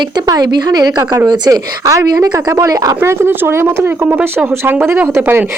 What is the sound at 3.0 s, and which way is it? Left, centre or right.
Speech, right.